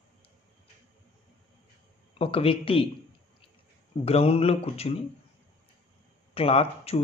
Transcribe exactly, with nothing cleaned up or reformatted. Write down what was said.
ఒక వ్యక్తి గ్రౌండ్లో కూర్చుని క్లాక్ చూ.